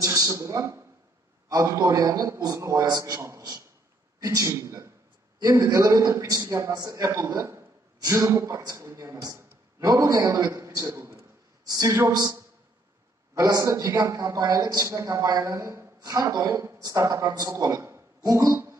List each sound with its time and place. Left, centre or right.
0.0 s a man's voice: right
6.4 s a man's voice: right
6.7 s a man's voice: right
10.9 s a sound: right
11.6 s a man's voice: right
16.0 s a woman's voice: right